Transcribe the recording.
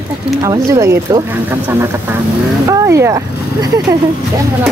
Awas juga gitu. Rangkam sama ke taman. Oh iya.